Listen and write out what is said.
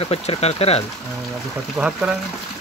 කොච්චර කල් කරාද? අපි සති 5ක් කරන්නේ.